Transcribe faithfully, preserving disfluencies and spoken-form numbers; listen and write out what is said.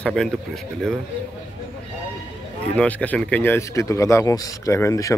Sabendo do preço, beleza? E não esquecendo, quem é inscrito no canal, vão se inscrevendo, deixando.